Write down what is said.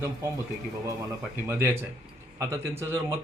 एकदम फॉर्म होते की बाबा मला पाठिंबा द्यायचा आहे. आता त्यांचं जर मत